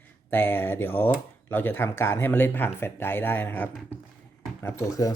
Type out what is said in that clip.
แต่เดี๋ยวเราจะทำการให้มันเล่นผ่านแฟลชไดรฟ์ได้นะครับ ตัวเครื่อง